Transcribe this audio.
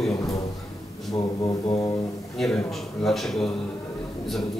Bo nie wiem, dlaczego zawodnicy.